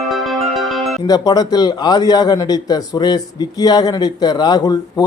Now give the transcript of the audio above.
இந்த படத்தில் ஆதியாக நடித்த சுரேஷ், விக்கியாக நடித்த ராகுல்,